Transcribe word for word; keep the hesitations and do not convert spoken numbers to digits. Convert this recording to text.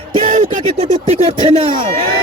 কেউ কাকে কটূক্তি করছে না।